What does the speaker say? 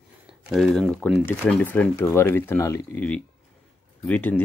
అదేవిధంగా కొన్ని different different వరి విత్తనాలు ఇవి. వీటిని.